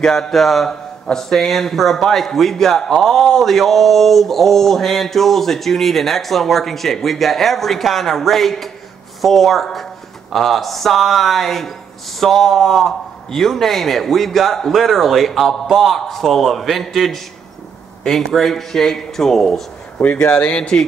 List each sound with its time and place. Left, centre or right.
0.0 s speech: centre
20.0 s speech: left